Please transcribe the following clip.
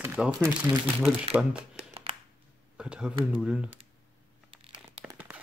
Darauf bin ich zumindest mal gespannt. Kartoffelnudeln.